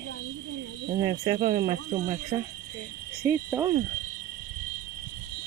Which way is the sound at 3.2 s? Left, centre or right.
Centre.